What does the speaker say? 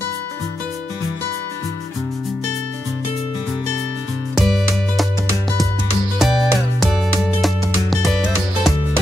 (no speech)